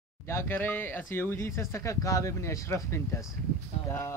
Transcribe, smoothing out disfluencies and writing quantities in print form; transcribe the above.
دا کرے اسہ یہودی اس اسکہ، کعب ابن اشرف پن تہ ئس۔ دا۔